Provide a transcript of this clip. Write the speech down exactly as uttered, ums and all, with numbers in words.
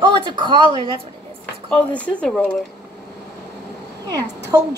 Oh, it's a collar. That's what it is. It's a collar. Oh, this is a roller. Yeah, I told